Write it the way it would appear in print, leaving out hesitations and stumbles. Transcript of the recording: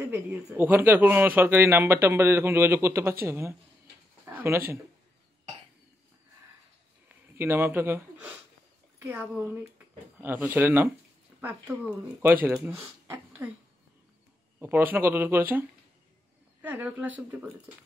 বেরিয়েছে। ওখানকার কোনো সরকারি নাম্বার টাম্বার এরকম যোগাযোগ করতে পারছে ওখানে? শুনেছেন? কি নাম আপনার? কেয়া ভৌমিক। আর আপনার ছেলের নাম? পার্থ ভৌমিক। কয় ছেলে আপনার? একটাই। ও পড়াশোনা কতদূর করেছে? 11 ক্লাস অব্দি পড়েছে।